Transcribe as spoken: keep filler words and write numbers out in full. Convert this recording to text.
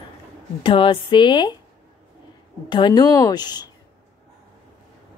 ध से धनुष।